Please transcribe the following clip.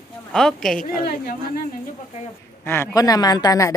Oke, kalau gitu. Nah, ko nan maanta anak.